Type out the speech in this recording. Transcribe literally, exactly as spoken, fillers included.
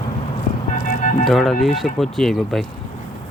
ધોળા દિવસે પહોંચી આવ્યો ભાઈ.